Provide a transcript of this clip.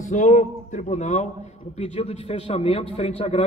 O tribunal um pedido de fechamento frente à